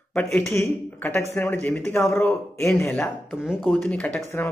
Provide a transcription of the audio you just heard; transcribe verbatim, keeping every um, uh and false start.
But ଏଠି କଟକ ସିନେମାଟା ଯେମିତିକା ଭାବରେ ଏଣ୍ଡ ହେଲା, ତ ମୁଁ କହୁଥିଲି କଟକ ସିନେମା।